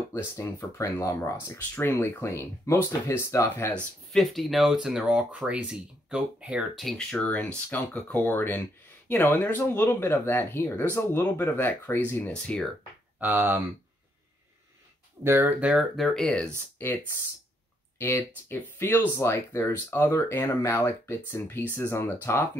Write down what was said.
Listing for Prin Lomros. Extremely clean. Most of his stuff has 50 notes and they're all crazy. Goat hair tincture and skunk accord and, you know, and there's a little bit of that here. There's a little bit of that craziness here. There is. It feels like there's other animalic bits and pieces on the top.